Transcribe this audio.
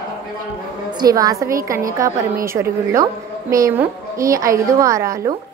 శ్రీ వాసవి కన్యకా పరమేశ్వరి గుడిలో మేము ఈ 5 వారాలు.